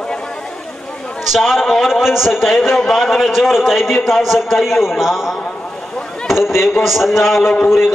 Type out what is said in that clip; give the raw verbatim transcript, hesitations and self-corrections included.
चार औरतें से कह दो, बाद में जोर कह दियो, कहा से कही हो ना, फिर देखो संजालो पूरे।